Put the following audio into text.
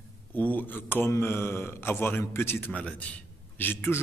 ou comme avoir une petite maladie. J'ai toujours